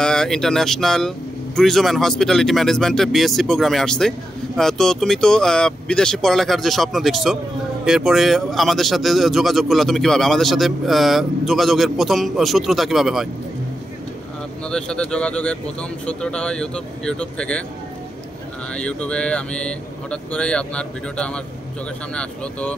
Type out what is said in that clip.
International tourism and hospitality ম্যানেজমেন্টে BSc প্রোগ্রামে আসছে। তো তুমি তো বিদেশে পড়ালেখার যে স্বপ্ন দেখছো, এরপরে আমাদের সাথে যোগাযোগ করলা তুমি কিভাবে? আমাদের সাথে যোগাযোগের প্রথম সূত্রটা কিভাবে হয়? আপনাদের সাথে যোগাযোগের প্রথম সূত্রটা হয় ইউটিউব থেকে। ইউটিউবে আমি হঠাৎ করেই আপনার ভিডিওটা আমার চোখের সামনে আসলো, তো।